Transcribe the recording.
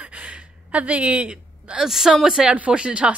Had the, some would say, unfortunate task.